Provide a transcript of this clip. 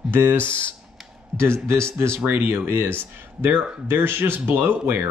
this radio is. There's just bloatware.